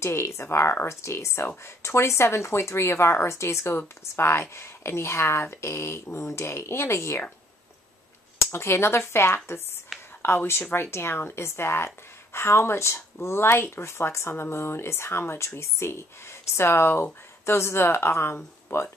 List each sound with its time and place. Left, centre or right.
0.0 s speech: left
8.5 s speech: left
9.9 s whispering: centre
10.2 s speech: left